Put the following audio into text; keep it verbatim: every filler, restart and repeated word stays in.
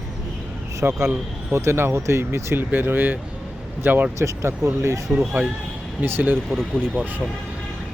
সকাল হতে না হতেই মিছিল বেরোয়ে যাওয়ার চেষ্টা করলেই শুরু হয় মিছিলের উপর গুলিবর্ষণ।